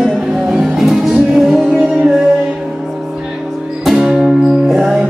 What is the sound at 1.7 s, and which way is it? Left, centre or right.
Music, right.